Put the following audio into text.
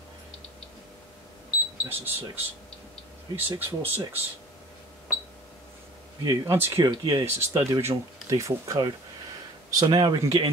This is 6. 3646. View unsecured. Yes, it's the original default code. So now we can get